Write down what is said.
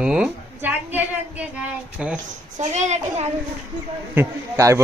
जाणगे जाणगे काय सगळे. काय?